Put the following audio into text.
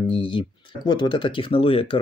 Так вот, вот эта технология.